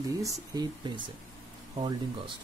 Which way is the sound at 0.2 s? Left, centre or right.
Centre.